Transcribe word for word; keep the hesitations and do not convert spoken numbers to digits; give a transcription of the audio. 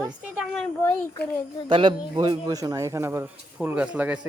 আমার বই করে। তাহলে বসো না, এখানে আবার ফুল গাছ লাগাইছে।